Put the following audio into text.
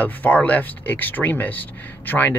Far left extremists trying to